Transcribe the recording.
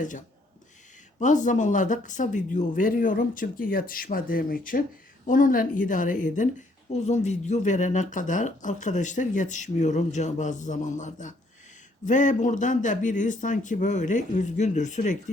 Bazı zamanlarda kısa video veriyorum çünkü yetişmediğim için. Onunla idare edin. Uzun video verene kadar arkadaşlar yetişmiyorum bazı zamanlarda. Ve buradan da biri sanki böyle üzgündür sürekli.